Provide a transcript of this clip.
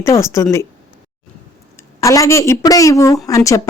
అయితే వస్తుంది. అలాగే ఇప్పుడే ఇవ్వు అని చెప్ప.